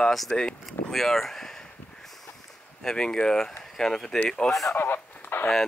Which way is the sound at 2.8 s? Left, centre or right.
Centre.